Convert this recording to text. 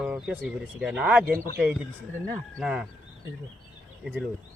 ফেসে করেছি না গেম করতে এই যে দিছি। না। না। এই যে। এই যে।